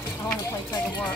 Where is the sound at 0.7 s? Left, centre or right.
Left.